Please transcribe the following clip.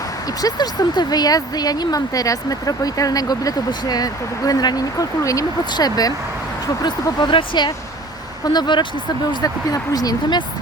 I przez to, że są te wyjazdy, ja nie mam teraz metropolitalnego biletu, bo się to w ogóle generalnie nie kalkuluje, nie ma potrzeby. Już po prostu po powrocie, po noworocznie sobie już zakupię na później. Natomiast